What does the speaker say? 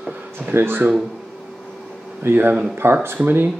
Okay, so are you having a Parks Committee?